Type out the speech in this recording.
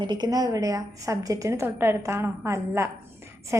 ഇരിക്കുന്നത് എവിടെയാ? സബ്ജക്റ്റിന് തൊട്ടടുത്താണോ? അല്ല.